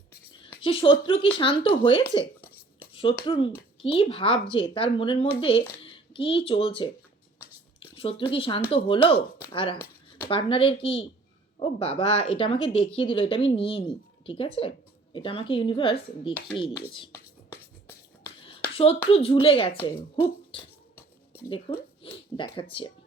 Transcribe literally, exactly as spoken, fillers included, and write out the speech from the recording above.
সে শত্রু কি শান্ত হয়েছে? শত্রুর কি ভাবছে, তার মনের মধ্যে কি চলছে? শত্রু কি শান্ত হলো? আর পার্টনারের কি, ও বাবা, এটা আমাকে দেখিয়ে দিল, এটা আমি নিয়ে নিই, ঠিক আছে? এটা আমাকে ইউনিভার্স দেখিয়ে দিয়েছে। শত্রু ঝুলে গেছে, হুকড। দেখুন, দেখাচ্ছি।